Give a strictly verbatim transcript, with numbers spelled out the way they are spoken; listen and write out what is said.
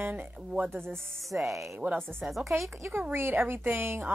What does it say? What else it says? Okay, you, you can read everything.